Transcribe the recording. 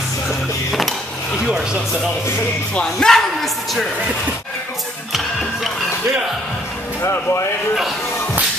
You are something else. That's why I never miss the church. Yeah. All right, boy, Andrew.